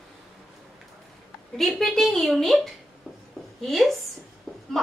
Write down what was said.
Repeating unit is